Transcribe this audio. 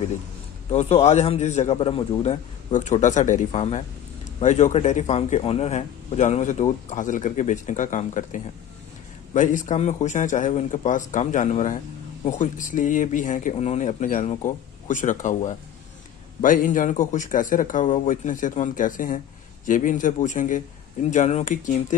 Village. दोस्तों, आज हम जिस जगह पर मौजूद हैं वो एक छोटा सा डेयरी फार्म है। भाई जो कि डेयरी फार्म के ओनर हैं वो जानवरों से दूध हासिल करके बेचने का काम करते हैं। भाई इस काम में खुश हैं, चाहे वो इनके पास कम जानवर हैं, वो खुश इसलिए भी हैं कि उन्होंने अपने जानवरों को खुश रखा हुआ है। भाई इन जानवरों को खुश कैसे रखा हुआ है, वो इतने सेहतमंद कैसे हैं, ये भी इनसे पूछेंगे। इन जानवरों की कीमतें।